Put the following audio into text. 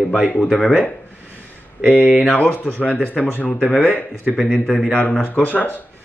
by UTMB. En agosto seguramente estemos en UTMB, estoy pendiente de mirar unas cosas.